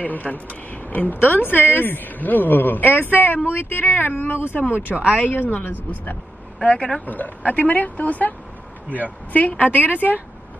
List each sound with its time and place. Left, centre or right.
0.0 s speech: left
4.9 s speech: right
5.2 s speech: left
6.6 s speech: left
7.1 s speech: left
8.8 s speech: right
9.3 s speech: left